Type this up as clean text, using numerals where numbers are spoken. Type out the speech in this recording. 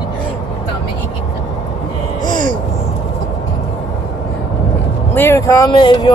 Dummy. Leave a comment if you